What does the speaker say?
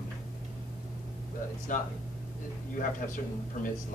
It's not, you have to have certain permits and